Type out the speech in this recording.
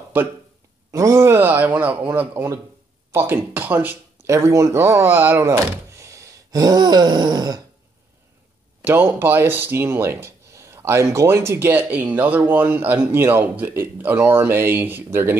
But I wanna fucking punch everyone. I don't know. Don't buy a Steam Link. I'm going to get another one, you know, an RMA. They're going to